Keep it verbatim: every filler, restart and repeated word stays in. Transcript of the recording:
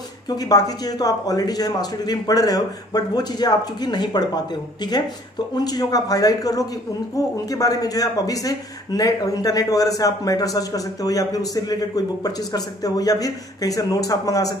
क्योंकि बाकी चीज़ें तो आप ऑलरेडी जो है मास्टर डिग्री में पढ़ रहे हो, बट वो चीज़ें आप चूंकि नहीं पढ़ पाते हो, ठीक है। तो उन चीज़ों का आप हाईलाइट कर लो कि उनको उनके बारे में जो है आप अभी से नेट इंटरनेट वगैरह से आप मैटर सर्च कर सकते हो, या फिर उससे रिलेटेड कोई बुक परचेज कर सकते हो, या फिर कहीं से नोट्स आप मंगा सकते।